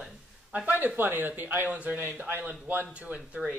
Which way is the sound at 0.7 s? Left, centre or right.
Right.